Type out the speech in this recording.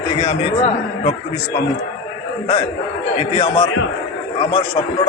থেকে আমি রক্তবীজ পাবো। হ্যাঁ, এটি আমার স্বপ্নটা।